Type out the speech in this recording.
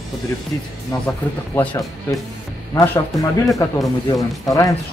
Подрифтить на закрытых площадках. То есть наши автомобили, которые мы делаем, стараемся,